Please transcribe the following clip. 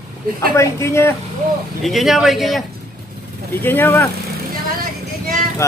Apa IG-nya? IG-nya apa IG-nya? IG-nya apa? IG-nya mana IG-nya?